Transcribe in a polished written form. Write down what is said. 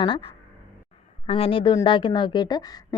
അങ്ങനെ ഇത് ഉണ്ടാക്കി നോക്കിയിട്ട്.